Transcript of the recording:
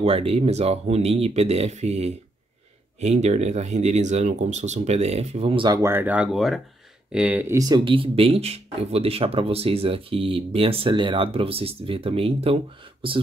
Guardei, mas ó, Running PDF Render, né? Tá renderizando como se fosse um PDF. Vamos aguardar agora. Esse é o Geekbench. Eu vou deixar para vocês aqui bem acelerado para vocês verem também. Então, vocês